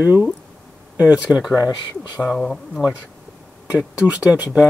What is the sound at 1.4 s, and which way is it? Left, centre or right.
Speech, centre.